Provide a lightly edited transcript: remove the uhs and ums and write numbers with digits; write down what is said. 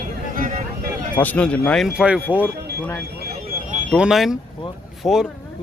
First నుంచి 954 29 4.